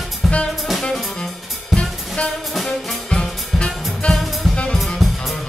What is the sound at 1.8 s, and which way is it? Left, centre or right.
Drum kit, left.